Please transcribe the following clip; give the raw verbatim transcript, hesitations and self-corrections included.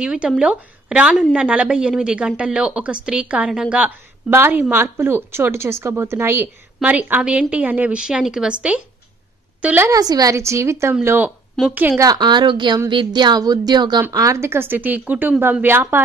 జీవితంలో రానున్న నలభై ఎనిమిది గంటల్లో ఒక స్త్రీ కారణంగా భారీ మార్పులు చోటు చేసుకోబోతున్నాయి. మరి అవేంటి అనే విషయానికి వస్తే, తులారాశి వారి జీవితంలో ముఖ్యంగా ఆరోగ్యం, విద్య, ఉద్యోగం, ఆర్థిక స్థితి, కుటుంబం, వ్యాపారం.